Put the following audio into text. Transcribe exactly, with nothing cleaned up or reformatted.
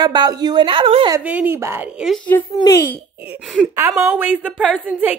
About you, and I don't have anybody. It's just me. I'm always the person taking